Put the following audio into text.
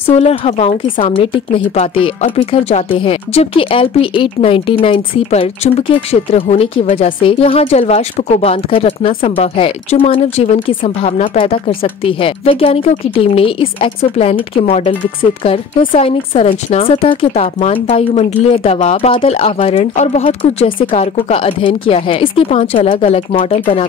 Solar हवाओं के सामने टिक नहीं पाते और बिखर जाते हैं, जबकि LP 899c पर चुंबकीय क्षेत्र होने की वजह से यहाँ जलवाष्प को बांधकर रखना संभव है, जो मानव जीवन की संभावना पैदा कर सकती है। वैज्ञानिकों की टीम ने इस एक्सोप्लैनेट के मॉडल विकसित कर रासायनिक संरचना, सतह के तापमान, वायुमंडलीय दबाव, बादल आवरण और बहुत कुछ जैसे कारकों का अध्ययन किया है। इसके 5 अलग अलग मॉडल।